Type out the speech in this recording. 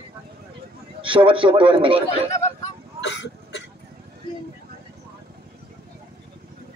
शेवटचे 2 मिनिट.